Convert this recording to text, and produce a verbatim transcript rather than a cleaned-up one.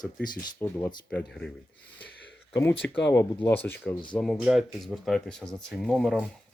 тисяч сто двадцять п'ять гривень. Кому цікаво, будь ласка, замовляйте, звертайтеся за цим номером.